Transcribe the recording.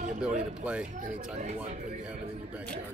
The ability to play anytime you want when you have it in your backyard.